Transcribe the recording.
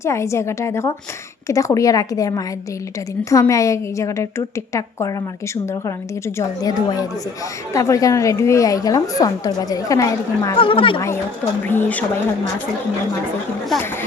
এই জায়গাটা দেখো কিতা করিয়া রাখি দেয় মায়ের ডেইলিটা দিন। তো আমি এই জায়গাটা একটু ঠিকঠাক করলাম আর কি, সুন্দর করলাম, এদিকে একটু জল দিয়ে ধোয়াইয়া দিছি। তারপর এখানে রেডি হয়ে আই গেলাম সন্তর বাজার। এখানে এদিকে মা মায়ের তো ভিড়, সবাই মাছের কিনে মাছের কিনে।